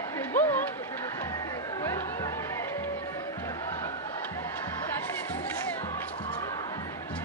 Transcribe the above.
C'est bon, hein?